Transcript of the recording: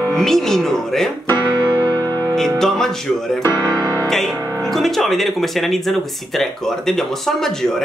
Mi minore e Do maggiore. Ok? Incominciamo a vedere come si analizzano questi tre accordi. Abbiamo Sol maggiore,